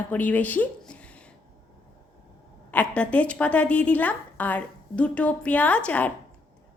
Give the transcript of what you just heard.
করি বেশি। একটা তেজপাতা দিয়ে দিলাম আর দুটো পেঁয়াজ আর